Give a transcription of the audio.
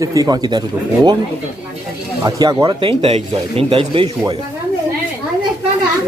Ficam aqui dentro do forno. Aqui agora tem 10, olha. Tem 10 beiju, olha.